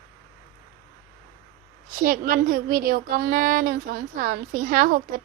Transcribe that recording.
เช็คบันทึกวิดีโอกล้องหน้า 1 2 3 4 5 6 7